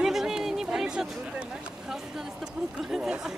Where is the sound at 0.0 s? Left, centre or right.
Centre.